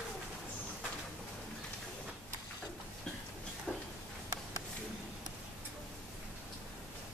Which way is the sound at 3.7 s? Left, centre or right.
Left.